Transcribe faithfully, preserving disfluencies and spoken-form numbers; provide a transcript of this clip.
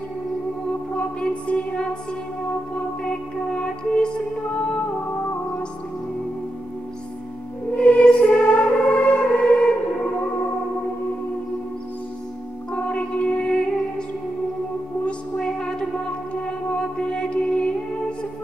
Propitiatio pro peccatis nostris. Miserere nobis. Cor Iesu, usque ad mortem obediens.